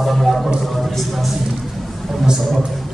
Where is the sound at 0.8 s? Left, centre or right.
Centre.